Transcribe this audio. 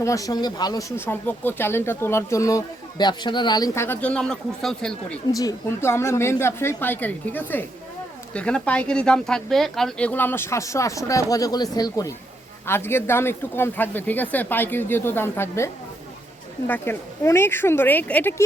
তোমার সঙ্গে ভালো সুসম্পর্ক, চ্যানেলটা তোলার জন্য, ব্যবসাটা রানিং থাকার জন্য আমরা খুচরাও সেল করি। কিন্তু আমরা মেন ব্যবসায়ী পাইকারি, ঠিক আছে? তো এখানে পাইকারি দাম থাকবে, কারণ এগুলো আমরা 700-800 টাকা গজে করে সেল করি। আজকের দাম একটু কম থাকবে, ঠিক আছে? পাইকারি যেহেতু দাম থাকবে। দেখেন অনেক সুন্দর। এটা কি?